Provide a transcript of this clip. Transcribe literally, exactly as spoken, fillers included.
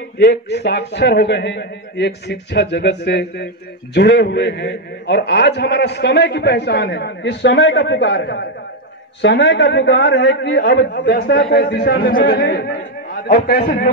एक साक्षर हो गए हैं, एक शिक्षा जगत से जुड़े हुए हैं। और आज हमारा समय की पहचान है, इस समय का पुकार है, समय का पुकार है कि अब दशा को दिशा में बदलिए और कैसे।